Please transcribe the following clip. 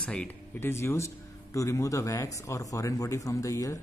Side. It is used to remove the wax or foreign body from the ear.